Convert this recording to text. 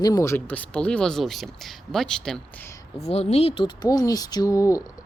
Не можуть без полива зовсім. Бачите, вони тут повністю.